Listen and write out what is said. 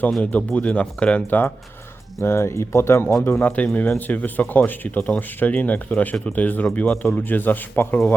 Do budy na wkręta i potem on był na tej mniej więcej wysokości, to tą szczelinę, która się tutaj zrobiła, to ludzie zaszpachlowali.